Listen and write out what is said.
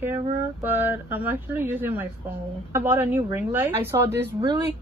Camera, but I'm actually using my phone. I bought a new ring light. I saw this really